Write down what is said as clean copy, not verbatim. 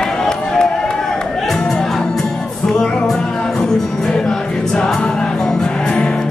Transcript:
For å være uten med meg gitar.